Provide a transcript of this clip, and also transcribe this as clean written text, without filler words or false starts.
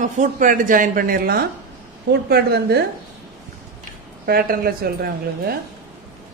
Food bad join பண்ணிடலாம். Food bad வந்து பேட்டர்னில் சொல்கிறேன் உங்களுக்கு.